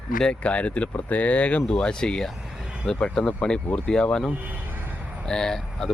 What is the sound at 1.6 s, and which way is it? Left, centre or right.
Speech, centre.